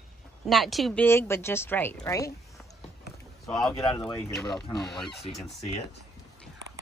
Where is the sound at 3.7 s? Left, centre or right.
Centre.